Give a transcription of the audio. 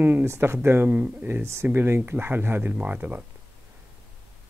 نستخدم ال Simulink لحل هذه المعادلات.